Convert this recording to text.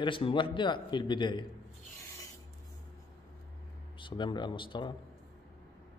رسم الوحدة في البداية. باستخدام المسطرة.